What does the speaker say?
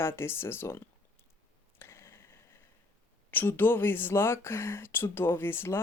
П'ятий сезон. Чудовий злак, чудовий злак.